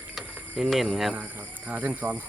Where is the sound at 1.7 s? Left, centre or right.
Right.